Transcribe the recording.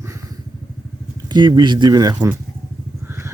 কি বিষ দিবেন এখন?